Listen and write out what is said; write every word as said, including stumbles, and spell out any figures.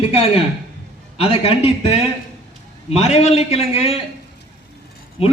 இருக்காங்க. அதை கண்டித்து மரவள்ளி கிழங்கு.